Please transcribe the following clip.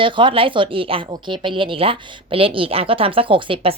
อคอร์สไลฟ์สดอีกอ่ะโอเคไปเรียนอีกละไปเรียนอีกอ่ะก็ทำสัก 60%